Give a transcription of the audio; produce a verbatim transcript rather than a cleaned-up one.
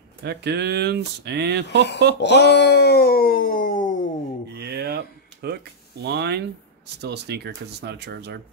Ekans and ho ho ho! Oh! Yep. Hook, line, still a stinker because it's not a Charizard.